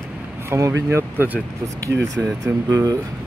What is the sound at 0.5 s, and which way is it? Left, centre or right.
Speech, right.